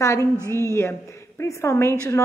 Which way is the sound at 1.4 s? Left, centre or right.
Left.